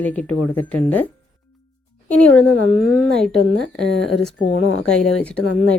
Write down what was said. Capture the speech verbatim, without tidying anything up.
ഇട്ട് കൊടുത്തിട്ടുണ്ട്. ഇനി ഉഴുന്ന് നന്നായിട്ടൊന്ന് ഒരു സ്പൂണോ കയ്യിലോ വെച്ചിട്ട് നന്നായിട്ട്.